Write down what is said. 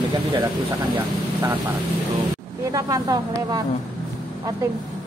Demikian tidak ada kerusakan yang sangat parah. Kita pantau lewat tim.